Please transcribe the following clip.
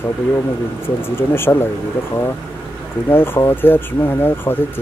Xyov puas yuav ua movie txuas ntxiv rau nej saib lawm vim rau qhov kuv nyob ib qho thiab Tsis Meej ho nyob ib qho thiab ces.